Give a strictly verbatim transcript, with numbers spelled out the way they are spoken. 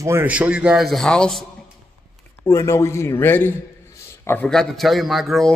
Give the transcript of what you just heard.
Wanted to show you guys the house. Right now we're getting ready. I forgot to tell you, my girl.